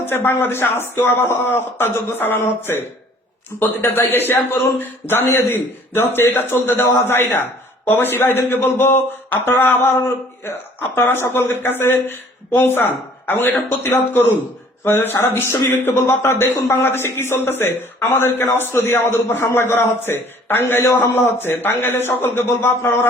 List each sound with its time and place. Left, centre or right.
0.0 s a man's voice: left
3.8 s a man's voice: left